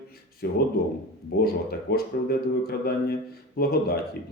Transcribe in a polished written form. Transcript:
всього дому Божого, також приведе до викрадання благодаті.